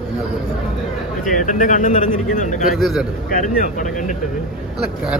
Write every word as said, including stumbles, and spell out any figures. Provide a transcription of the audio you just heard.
ചേട്ടന്റെ കണ്ണ് നിറഞ്ഞിരിക്കുന്നുണ്ട്. തീർച്ചയായിട്ടും. കരഞ്ഞോ പടം കണ്ടിട്ട്? അല്ല.